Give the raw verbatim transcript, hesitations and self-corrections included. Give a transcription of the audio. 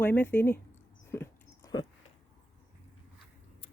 วยไหมสีนี่